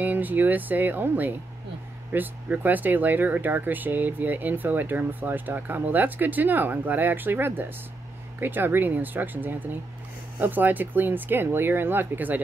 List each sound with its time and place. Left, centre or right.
0.0 s speech: right